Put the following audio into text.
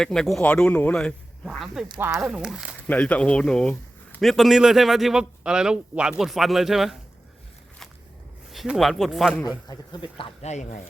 ไหนกูขอดูหนูหน่อย 30กว่าแล้วหนู ไหนแต่โอ้โหหนู นี่ต้นนี้เลยใช่ไหมที่ว่าอะไรนะหวานปวดฟันเลยใช่ไหมชื่อหวานปวดฟันเหรอ ใครจะขึ้นไปตัดได้ยังไงอะ